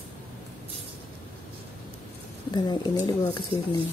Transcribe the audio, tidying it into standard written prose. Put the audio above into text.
Dan yang ini dibawa ke sini.